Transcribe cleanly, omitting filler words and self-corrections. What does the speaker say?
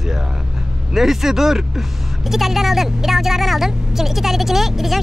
Ya. Neyse dur. İki telliden aldım. Bir de avcılardan aldım. Şimdi iki tellidekini gideceğim.